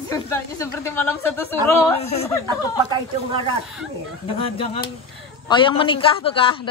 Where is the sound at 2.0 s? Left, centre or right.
Centre.